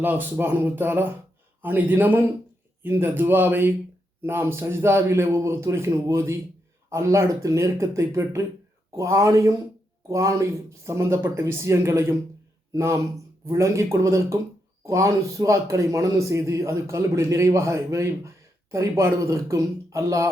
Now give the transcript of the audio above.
அல்லாஹ் சுப்ஹானஹு வ தஆலா அணி தினமும் இந்த துவாவை நாம் சஜிதாவிலே ஒவ்வொரு துறைக்கும் ஓதி அல்லாஹ்விடத்தில் நெருக்கத்தை பெற்று குர்ஆனையும் குர்ஆனை சம்பந்தப்பட்ட விஷயங்களையும் நாம் விளங்கிக் கொள்வதற்கும் குர்ஆன் சூறாக்களை மனனம் செய்து அது கல்வியில் நிறைவாக தரிபாடுவதற்கும் அல்லாஹ்.